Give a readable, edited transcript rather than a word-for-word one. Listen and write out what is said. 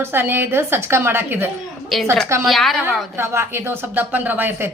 ಸಾನಿಯಾ, ಇದು ಸಜ್ಕಾ ಮಾಡಾಕಿದ. ಏನ್ ಸಜ್ಕಾ? ಯಾವ ರವಾ ಅದು? ರವಾ ಇದು ಸ್ವಲ್ಪ ದಪ್ಪನ್ ರವಾ ಇರ್ತೈತಿ.